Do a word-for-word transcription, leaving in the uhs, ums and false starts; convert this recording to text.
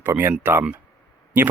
Pamiętam. Nie.